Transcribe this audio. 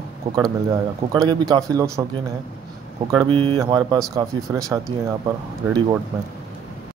कुकड़ मिल जाएगा। कुकड़ के भी काफ़ी लोग शौकीन हैं। कुकड़ भी हमारे पास काफ़ी फ्रेश आती है यहाँ पर रेडी गोट में।